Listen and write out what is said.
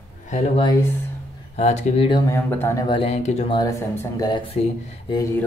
Hello guys, आज के video में हम बताने वाले हैं कि जो हमारा सैमसंग गैलेक्सी A04।